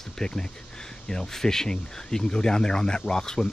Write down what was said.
To picnic, you know, fishing. You can go down there on that rocks when